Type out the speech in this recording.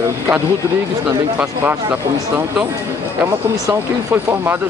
O Ricardo Rodrigues também, que faz parte da comissão. Então, é uma comissão que foi formada.